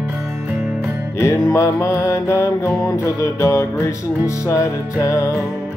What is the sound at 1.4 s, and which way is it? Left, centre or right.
Music, left.